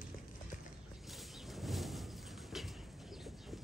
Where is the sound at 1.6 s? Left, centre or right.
Centre.